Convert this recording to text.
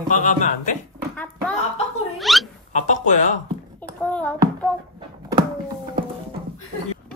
아빠 가면 안 돼? 아빠? 아빠 거래. 아빠 거야. 이건 아빠 거.